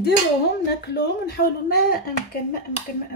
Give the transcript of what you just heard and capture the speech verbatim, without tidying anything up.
نديروهم ناكلوهم ونحاولوا ما أمكن ما أمكن ما.